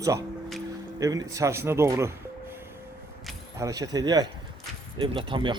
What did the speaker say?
Evin içərisinə doğru hərəkət eləyək. Evlə tam yaxın.